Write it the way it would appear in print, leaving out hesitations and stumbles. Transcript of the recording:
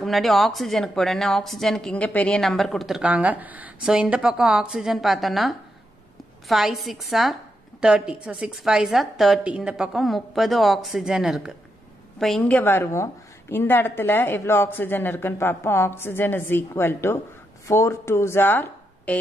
முன்னாடி ஆக்சிஜனுக்கு போயிடணும். ஆக்சிஜனுக்கு இங்கே பெரிய நம்பர் கொடுத்துருக்காங்க. ஸோ இந்த பக்கம் ஆக்சிஜன் பார்த்தோன்னா 5 6 are 30. So 6 5 are 30. இந்த பக்கம் 30 ஆக்சிஜன் இருக்குது. இப்போ இங்கே வருவோம். இந்த இடத்துல எவ்வளோ ஆக்சிஜன் இருக்குன்னு பார்ப்போம். Oxygen is equal to 4 2 are.